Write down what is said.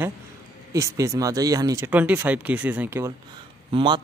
है। इस पेज में आ जाइए, यहाँ नीचे 25 केसेस हैं केवल मात्र।